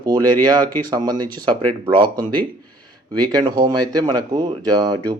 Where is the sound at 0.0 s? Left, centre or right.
Centre.